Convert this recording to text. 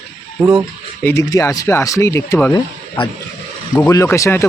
পুরো এই দিক দিয়ে আসবে, আসলেই দেখতে পাবে। আর গুগল লোকেশনে তো।